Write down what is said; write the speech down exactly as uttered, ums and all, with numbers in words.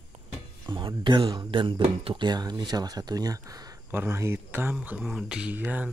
Model dan bentuk ya. Ini salah satunya warna hitam, kemudian.